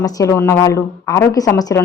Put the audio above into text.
సమస్యలు ఉన్నవాళ్ళు, ఆరోగ్య సమస్యలు.